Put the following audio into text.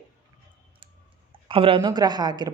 ಅವರ ಅನುಗ್ರಹ ಆಗಿರ್ಬೋದು.